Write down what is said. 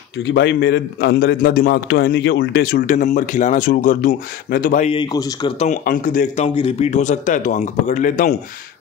क्योंकि भाई मेरे अंदर इतना दिमाग तो है नहीं कि उल्टे सुलटे नंबर खिलाना शुरू कर दूं। मैं तो भाई यही कोशिश करता हूँ, अंक देखता हूँ कि रिपीट हो सकता है तो अंक पकड़ लेता हूँ।